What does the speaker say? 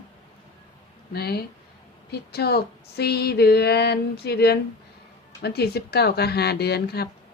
ไหน พี่โชค4 เดือน4 เดือน วันที่19ก็5 เดือนครับ